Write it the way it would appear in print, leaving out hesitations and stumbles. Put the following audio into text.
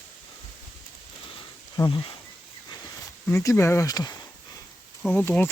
കാരണം എനിക്ക് ബാഗാ ഇഷ്ടം. അപ്പോൾ തോളത്ത്.